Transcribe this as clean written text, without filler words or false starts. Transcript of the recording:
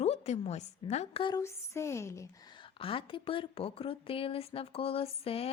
Крутимось на каруселі. А тепер покрутились навколо себе.